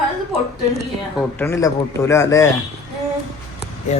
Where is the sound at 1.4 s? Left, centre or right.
Centre.